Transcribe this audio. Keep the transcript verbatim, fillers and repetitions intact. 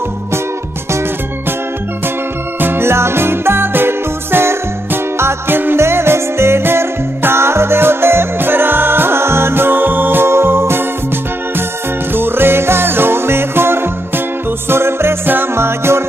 La mitad de tu ser, a quien debes tener tarde o temprano. Tu regalo mejor, tu sorpresa mayor.